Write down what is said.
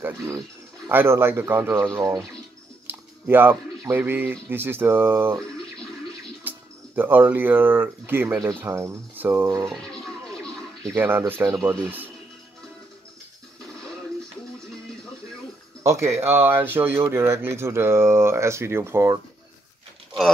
Got you. I don't like the counter at all. Yeah, maybe this is the earlier game at the time, so you can understand about this. Okay, I'll show you directly to the S-video port.